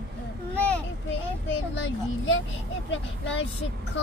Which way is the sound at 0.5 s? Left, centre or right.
Centre.